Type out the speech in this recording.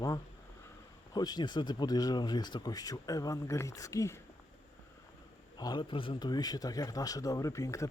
Choć niestety podejrzewam, że jest to kościół ewangelicki, ale prezentuje się tak jak nasze dobre, piękne.